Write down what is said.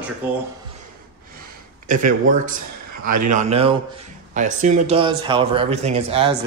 Electrical. If it works, I do not know. I assume it does. However, everything is as